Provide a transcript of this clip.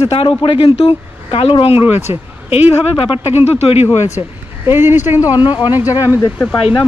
তার উপরে কিন্তু কালো রং রয়েছে। এইভাবে ব্যাপারটা কিন্তু তৈরি হয়েছে। এই জিনিসটা কিন্তু অন্য অনেক জায়গায় আমি দেখতে পাই না।